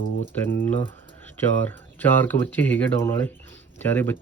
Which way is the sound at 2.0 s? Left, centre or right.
Centre.